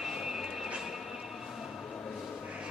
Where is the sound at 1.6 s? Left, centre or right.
Centre.